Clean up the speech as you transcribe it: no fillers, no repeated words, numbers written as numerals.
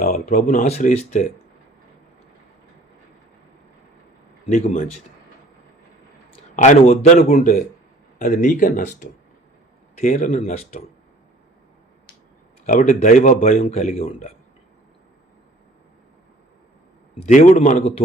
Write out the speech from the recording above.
రావాలి. ప్రభుని ఆశ్రయిస్తే నీకు మంచిది. ఆయన వద్దనుకుంటే అది నీకే నష్టం, తీరని నష్టం. కాబట్టి దైవ భయం కలిగి ఉండాలి. దేవుడు మనకు.